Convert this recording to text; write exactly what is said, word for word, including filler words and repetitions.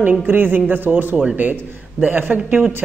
Increasing the source voltage, the effective